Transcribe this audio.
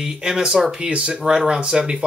The MSRP is sitting right around 75.